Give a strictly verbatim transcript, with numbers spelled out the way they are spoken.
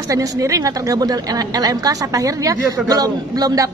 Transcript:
Daniel sendiri nggak tergabung dalam L M K sampai akhirnya dia, dia belum belum dapat.